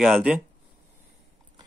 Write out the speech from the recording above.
Geldi.